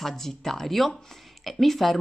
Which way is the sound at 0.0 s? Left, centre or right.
Centre.